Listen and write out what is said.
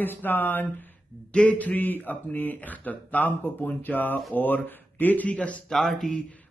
Pakistan day 3 अपने इख्तिताम को पहुंचा और डे 3 का स्टार्ट ही।